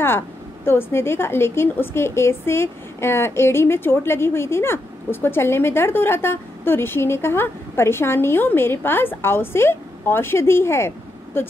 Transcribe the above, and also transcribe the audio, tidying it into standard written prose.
तो उसने देखा, लेकिन उसके ऐसे एड़ी में चोट लगी हुई थी ना, उसको चलने में दर्द हो रहा था। तो ऋषि ने कहा, परेशान नहीं हो, मेरे पास आओ से औषधि है। तो।